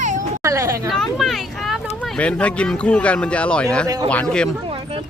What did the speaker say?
น้องใหม่ครับ น้องใหม่ เบนถ้ากินคู่กันมันจะอร่อยนะ หวานเค็ม